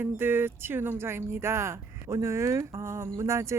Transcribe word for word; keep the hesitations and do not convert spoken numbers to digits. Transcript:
랜드 치유농장입니다. 오늘 어, 문화재.